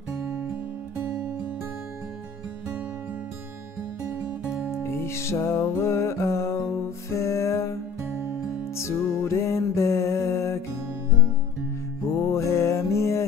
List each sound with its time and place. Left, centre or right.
0.1 s music: right
4.8 s music: left
8.0 s music: right
8.7 s music: left
12.2 s music: left